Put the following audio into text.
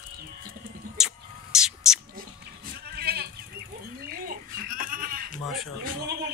ماشاءاللہ۔